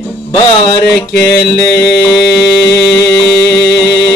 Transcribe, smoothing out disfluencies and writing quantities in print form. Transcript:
Barekele.